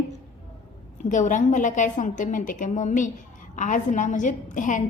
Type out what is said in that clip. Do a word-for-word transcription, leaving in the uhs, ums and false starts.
गौरांग मला काय सांगतोय म्हणते काय, मम्मी आज ना म्हणजे ह्यां.